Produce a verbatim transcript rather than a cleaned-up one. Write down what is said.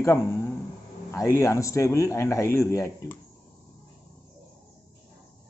Become highly unstable and highly reactive.